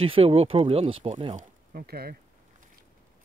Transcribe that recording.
You feel we're probably on the spot now. Okay.